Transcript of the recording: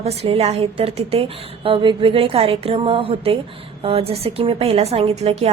बसलेल्या आहेत. तर तिथे वेगवेगळे कार्यक्रम होते. जसं की मी पहिला सांगितलं की.